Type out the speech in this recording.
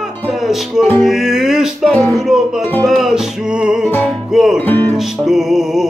Χωρίς τα χρώματα σου, χωρίς το